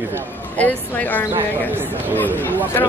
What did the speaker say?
It's like R&B, I guess. I don't.